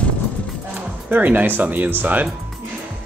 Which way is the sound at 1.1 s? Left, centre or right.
Right.